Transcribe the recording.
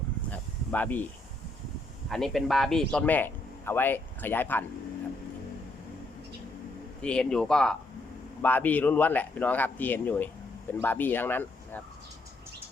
ครับบาร์บี้ อันนี้เป็นบาร์บี้ต้นแม่ เอาไว้ขยายพันธุ์ครับ ที่เห็นอยู่ก็ บาร์บี้ล้วนๆแหละพี่น้องครับที่เห็นอยู่นี่เป็นบาร์บี้ทั้งนั้นนะครับ